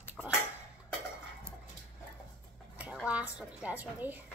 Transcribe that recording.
Okay, last one, you guys ready?